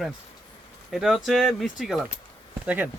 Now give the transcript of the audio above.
Friends, এটা হচ্ছে মিষ্টি কালার, দেখেন।